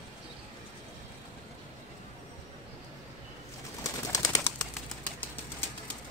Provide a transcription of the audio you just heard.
(no speech)